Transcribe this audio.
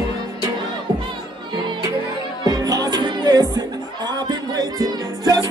Heart's been racing, I've been waiting. Just.